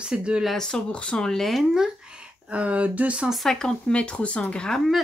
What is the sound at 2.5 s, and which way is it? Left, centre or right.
Speech, right.